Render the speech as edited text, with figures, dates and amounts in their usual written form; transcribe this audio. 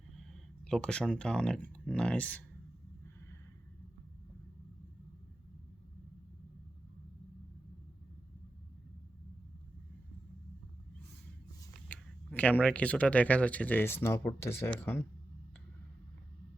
লোকেশনটা অনেক নাইস। ক্যামেরায় কিছুটা দেখা যাচ্ছে যে স্নো পড়তেছে এখন।